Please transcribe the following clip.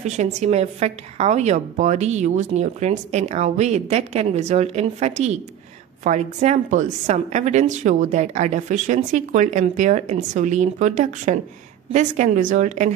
Deficiency may affect how your body uses nutrients in a way that can result in fatigue. For example, some evidence shows that a deficiency could impair insulin production. This can result in